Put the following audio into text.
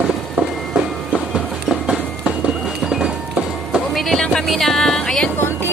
Bumili lang kami ng, ayan, konti.